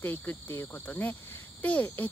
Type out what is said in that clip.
ていくっていうことね。で、